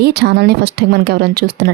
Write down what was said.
ఈ ఛానల్ని first time మనకి ఎవరైనా చూస్తున్నట్టు.